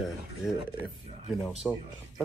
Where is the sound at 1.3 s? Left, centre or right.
Centre.